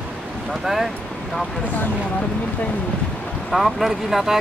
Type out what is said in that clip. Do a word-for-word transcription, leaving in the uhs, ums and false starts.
लाता है टॉप लड़की। पता नहीं, हमारे को मिलता ही नहीं। टॉप लड़की लाता है।